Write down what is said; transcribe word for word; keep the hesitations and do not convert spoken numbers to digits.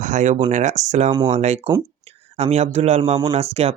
ভাই ও বোনেরা, আসসালামু আলাইকুম। আমি আব্দুল্লাহ আল মামুন আজকে।